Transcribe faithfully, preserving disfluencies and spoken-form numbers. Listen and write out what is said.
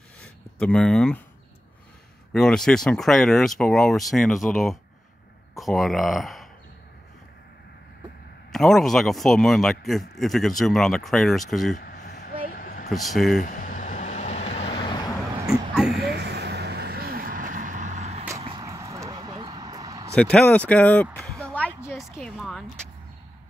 The moon. We want to see some craters, but all we're seeing is little kora. I wonder if it was like a full moon, like if, if you could zoom in on the craters, because you Wait. Could see. I just seen it. Wait, wait, wait. Say telescope. The light just came on.